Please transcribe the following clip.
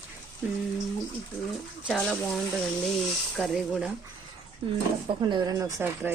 ఇప్పుడు చాలా బాగుంటుందండి ఈ కర్రీ కూడా. తప్పకుండా ఎవరైనా ఒకసారి ట్రై.